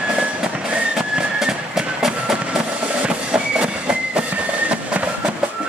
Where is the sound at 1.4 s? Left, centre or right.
Centre.